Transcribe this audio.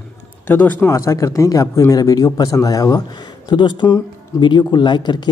तो दोस्तों आशा करते हैं कि आपको मेरा वीडियो पसंद आया होगा। तो दोस्तों वीडियो को लाइक करके।